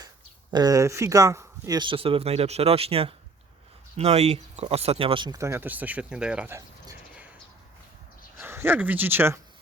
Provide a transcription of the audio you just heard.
Figa jeszcze sobie w najlepsze rośnie. No i ostatnia Waszyngtonia też sobie świetnie daje radę. Jak widzicie,